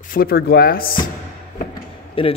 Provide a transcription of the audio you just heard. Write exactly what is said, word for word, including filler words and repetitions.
Flipper glass. In